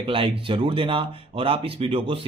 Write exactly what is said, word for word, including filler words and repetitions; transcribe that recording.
एक लाइक जरूर देना और आप इस वीडियो को।